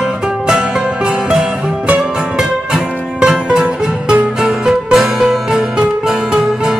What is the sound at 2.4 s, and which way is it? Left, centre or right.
Music, centre.